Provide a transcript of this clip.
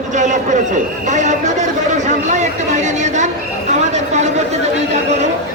জয়লাভ করেছে। ভাই, আপনাদের গরু সামলাই একটু বাইরে নিয়ে যান। আমাদের পরবর্তীতে দুইটা গরু।